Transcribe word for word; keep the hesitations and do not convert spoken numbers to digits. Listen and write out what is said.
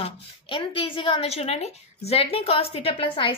ఎంత ఈజీగా ఉందో చూడండి. జెడ్ని cos theta plus I.